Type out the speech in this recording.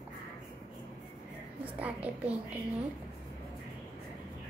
Started painting it.